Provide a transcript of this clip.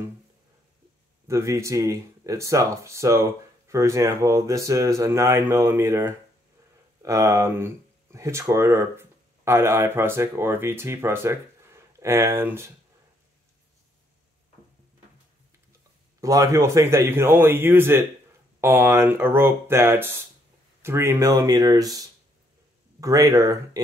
The VT itself. So, for example, this is a 9 millimeter hitch cord or eye-to-eye Prussik or VT Prussik, and a lot of people think that you can only use it on a rope that's 3 millimeters greater